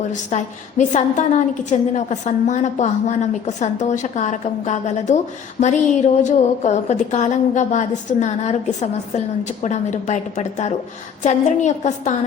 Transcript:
చేకూరుస్తాయి. మీ సంతానానికి చెందిన ఒక సన్మానపు ఆహ్వానం మీకు సంతోషకారకం కాగలదు. మరి ఈరోజు కొద్ది కాలంగా బాధిస్తున్న అనారోగ్య సమస్యల నుంచి కూడా మీరు బయటపడతారు. చంద్రుని యొక్క స్థానం.